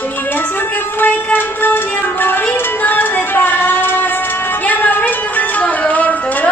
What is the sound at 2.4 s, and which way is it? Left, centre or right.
Music, left.